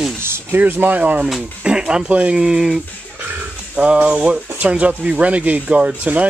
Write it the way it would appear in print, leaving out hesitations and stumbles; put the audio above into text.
Here's my army. I'm playing what turns out to be Renegade Guard tonight.